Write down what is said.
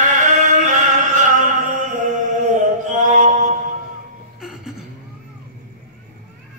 زهوقا.